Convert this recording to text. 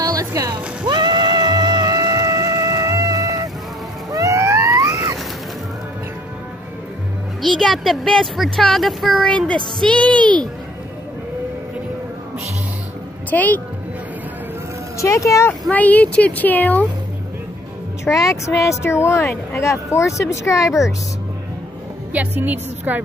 Let's go. You got the best photographer in the city. Check out my YouTube channel, Traxmaster 1. I got 4 subscribers. Yes, he needs subscribers.